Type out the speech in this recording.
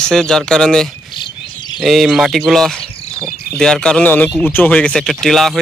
যার কারণে এই মাটিগুলো দেওয়ার কারণে অনেক উঁচু হয়ে গেছে, একটা টিলা।